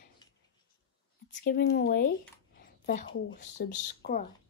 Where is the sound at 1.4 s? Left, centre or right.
Left.